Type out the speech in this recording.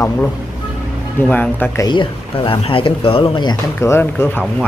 Phòng luôn. Nhưng mà người ta kỹ, ta làm hai cánh cửa luôn cả nhà, cánh cửa phòng ngoài.